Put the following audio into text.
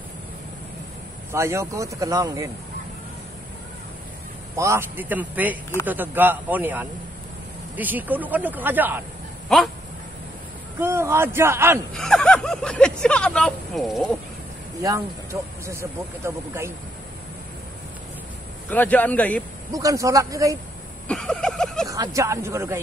Sayo ko tekenang, Din. Pas di tempek kito tegak ko nian, di siko dulu kan ado kerajaan. Hah? Kerajaan. Kerajaan apo? Yang cok sebut kito buku gaib. Kerajaan gaib? Bukan solat je gaib. Kerajaan juga ado gaib.